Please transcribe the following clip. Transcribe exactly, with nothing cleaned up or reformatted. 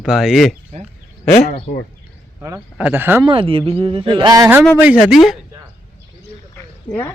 ભાઈ એ હે આ તો હામાં દે, બીજું તો શું? આ હામાં પૈસા દે.